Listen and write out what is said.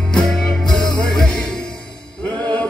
Purple rain.